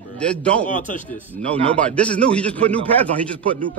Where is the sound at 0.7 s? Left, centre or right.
Left.